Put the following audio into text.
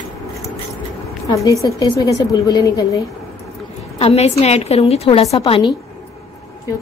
आप देख सकते हैं इसमें कैसे बुलबुले निकल रहे हैं। अब मैं इसमें ऐड करूँगी थोड़ा सा पानी, क्योंकि